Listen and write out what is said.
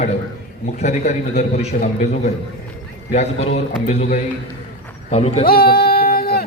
Madam, मुख्याधिकारी, नगर परिषद अंबेजोगाई, याचबरोबर अंबेजोगाई तालुक्यातील गटशिक्षणाधिकारी.